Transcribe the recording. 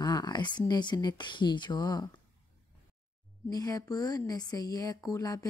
A e sene chene thi cho. Ni he pu ne se ye ku la be.